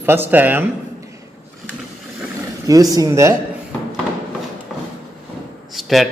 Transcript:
First I am using the